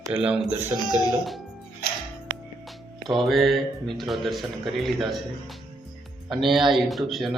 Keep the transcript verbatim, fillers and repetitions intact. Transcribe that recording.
પહેલાં હું દર્શન કરી લઉં. તો હવે મિત્રો, દર્શન કરી લીધા છે અને આ યુટ્યુબ ચેનલ.